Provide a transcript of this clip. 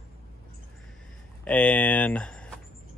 And